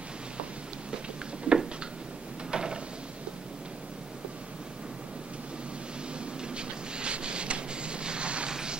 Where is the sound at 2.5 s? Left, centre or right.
Right.